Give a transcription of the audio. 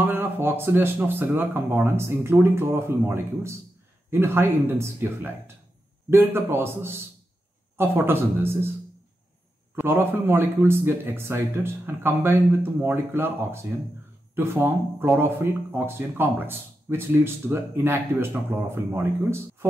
Phenomenon of oxidation of cellular components including chlorophyll molecules in high intensity of light. During the process of photosynthesis, chlorophyll molecules get excited and combine with molecular oxygen to form chlorophyll oxygen complex, which leads to the inactivation of chlorophyll molecules.